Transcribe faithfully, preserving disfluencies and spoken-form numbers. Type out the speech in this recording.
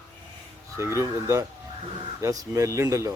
പക്ഷെങ്കിലും എന്താ ഞാൻ സ്മെല്ലുണ്ടല്ലോ.